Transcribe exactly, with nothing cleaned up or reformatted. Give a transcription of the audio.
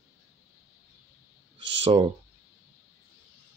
Sɔ.